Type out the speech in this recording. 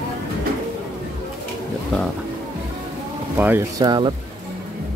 Got papaya salad.